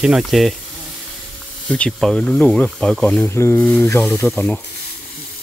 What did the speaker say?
Khi nó chê cứ chỉ bở lú lú bở còn lư rò lú cho tao nó.